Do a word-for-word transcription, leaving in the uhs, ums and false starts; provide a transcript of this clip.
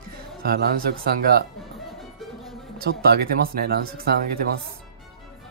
さあ、蘭色さんがちょっと上げてますね。蘭色さん上げてます。